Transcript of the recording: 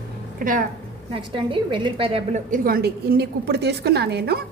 ఇక్కడ నెక్స్ట్ అండి వెల్లుల్లిపాయ రెబ్బలు. ఇదిగోండి ఇన్ని కుప్పుడు తీసుకున్నా నేను.